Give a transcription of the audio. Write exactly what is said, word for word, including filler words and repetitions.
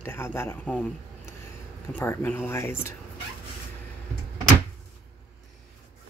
To have that at home compartmentalized.